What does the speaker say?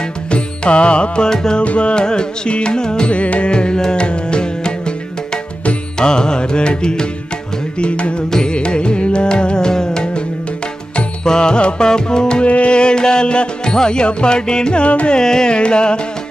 ఆపద వచ్చిన వేళ, ఆరడి పడిన వేళ, పాపపు వేళల భయపడిన వేళ.